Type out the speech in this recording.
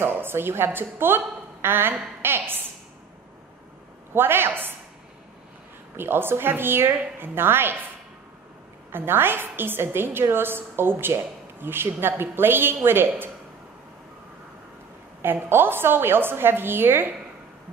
So you have to put an X. What else? We also have here a knife. A knife is a dangerous object. You should not be playing with it. And also, we also have here